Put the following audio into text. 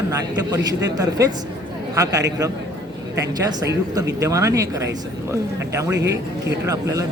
नाट्य परिषदेतर्फेच हा कार्यक्रम त्यांच्या संयुक्त विद्यमानाने करायचं आणि त्यामुळे हे थिएटर आपल्याला.